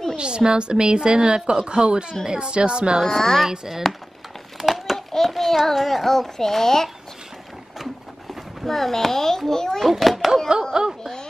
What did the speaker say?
Which smells amazing, and I've got a cold and it still smells amazing. Mommy, Oh.